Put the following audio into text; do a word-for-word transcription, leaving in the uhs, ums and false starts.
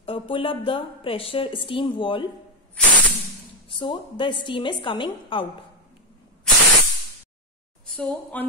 Uh, pull up the pressure steam valve. So the steam is coming out. So on